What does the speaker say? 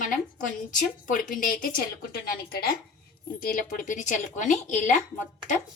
మనం కొంచెం పొడిపిండి అయితే చల్లుకుంటున్నాను ఇక్కడ. ఇంకా ఇలా పొడిపిండి చల్లుకొని ఇలా మొత్తం.